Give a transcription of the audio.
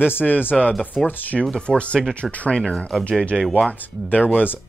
This is the fourth shoe, the fourth signature trainer of JJ Watt. There was